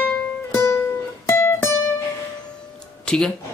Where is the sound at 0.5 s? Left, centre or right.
Left.